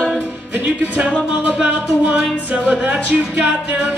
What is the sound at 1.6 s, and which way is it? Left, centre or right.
Speech, centre.